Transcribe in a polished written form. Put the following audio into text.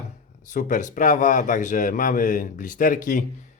Super sprawa, także mamy blisterki.